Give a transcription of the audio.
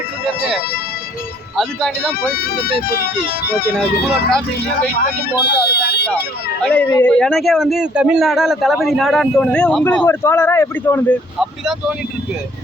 இருக்கிறது அதுக்காண்டி தான் போயிட்டு இருக்கிறது இப்போதைக்கு. ஓகேண்ணா, ஓகே. இவ்வளோ டிராஃபிக்லையும் வெயிட் பண்ணி போகிறது அதுக்காண்டி தான். இல்ல, இது எனக்கே வந்து தமிழ்நாடா இல்லை தளபதி நாடான்னு தோணுது. உங்களுக்கு ஒரு தோழரா எப்படி தோணுது? அப்படிதான் தோணிட்டு இருக்கு.